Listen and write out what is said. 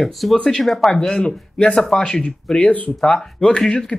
Se você estiver pagando nessa faixa de preço, tá? Eu acredito que